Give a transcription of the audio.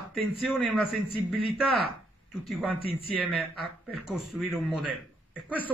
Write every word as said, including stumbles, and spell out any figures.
Attenzione e una sensibilità tutti quanti insieme a, per costruire un modello. E questo